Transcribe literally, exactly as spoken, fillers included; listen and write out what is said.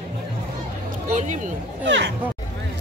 Onim no.